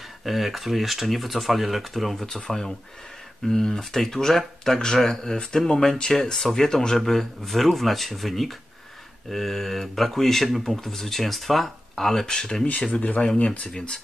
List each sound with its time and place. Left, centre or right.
0.2 s speech: centre
2.4 s speech: centre
13.4 s speech: left